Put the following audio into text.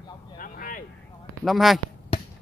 5-2.